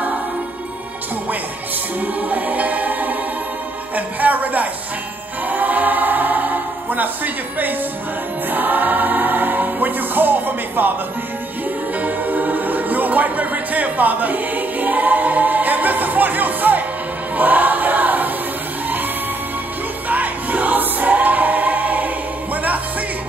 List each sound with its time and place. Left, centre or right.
2.0 s music: right
5.5 s choir: right
8.5 s music: right
12.0 s music: right
17.4 s choir: right
20.1 s choir: right